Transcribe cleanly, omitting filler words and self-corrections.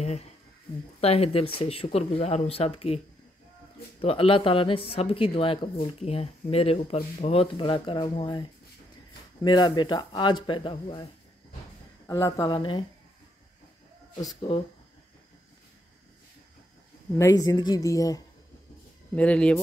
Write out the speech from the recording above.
तहे दिल से शुक्रगुज़ार हूँ सबकी। तो अल्लाह ताला ने सबकी दुआएं कबूल की हैं। मेरे ऊपर बहुत बड़ा करम हुआ है। मेरा बेटा आज पैदा हुआ है। अल्लाह ताला ने उसको नई ज़िंदगी दी है। मेरे लिए वो।